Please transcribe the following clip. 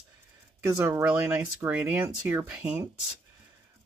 Gives a really nice gradient to your paint.